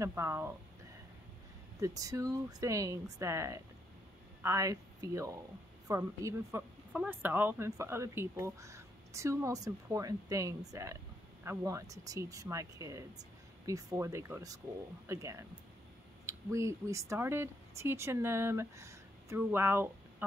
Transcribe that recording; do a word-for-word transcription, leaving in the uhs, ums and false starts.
About the two things that I feel from even for, for myself and for other people, two most important things that I want to teach my kids before they go to school again. We, we started teaching them throughout.